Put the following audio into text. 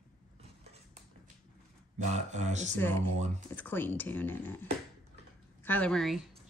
Not, it's just a normal one. It's clean tune in it. Kyler Murray.